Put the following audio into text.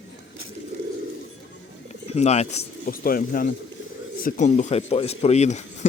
Давайте постоїмо, глянемо. Секунду, хай поїзд проїде.